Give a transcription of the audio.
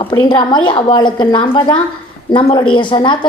அப்படின்ற மாதிரி அவளுக்கு நாம் தான் நம்மளுடைய சனாதன.